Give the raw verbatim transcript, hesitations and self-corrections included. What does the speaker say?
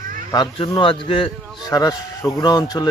তার জন্য আজকে সারা সগুনা অঞ্চলে।